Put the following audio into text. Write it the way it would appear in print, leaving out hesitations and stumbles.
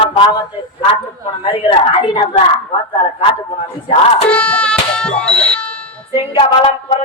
பாவத்தை காட்டு போன மாதிரிங்கிற. காட்டு போன சிங்க பலம்.